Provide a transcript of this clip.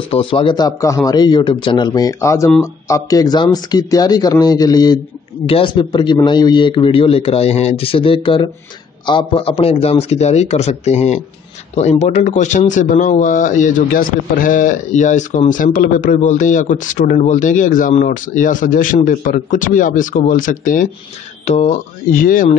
दोस्तों, स्वागत है आपका हमारे YouTube channel में। आज हम आपके एग्ज़ाम्स की तैयारी करने के लिए गैस पेपर की बनाई हुई एक वीडियो लेकर आए हैं, जिसे देखकर आप अपने एग्ज़ाम्स की तैयारी कर सकते हैं। तो इम्पोर्टेंट क्वेश्चन से बना हुआ ये जो गैस पेपर है, या इसको हम सैम्पल पेपर भी बोलते हैं, या कुछ स्टूडेंट बोलते हैं कि एग्ज़ाम नोट्स या सजेशन पेपर, कुछ भी आप इसको बोल सकते हैं। तो ये हमने